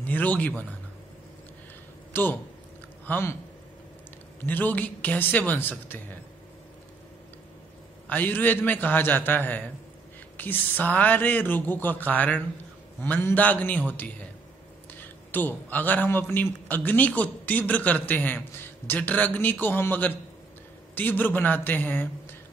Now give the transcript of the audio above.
निरोगी बनाना। तो हम निरोगी कैसे बन सकते हैं? आयुर्वेद में कहा जाता है कि सारे रोगों का कारण मंदाग्नि होती है। तो अगर हम अपनी अग्नि को तीव्र करते हैं, जठराग्नि को हम अगर तीव्र बनाते हैं,